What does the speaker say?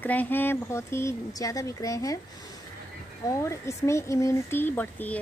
रहे हैं, बहुत ही ज़्यादा बिक रहे हैं और इसमें इम्यूनिटी बढ़ती है।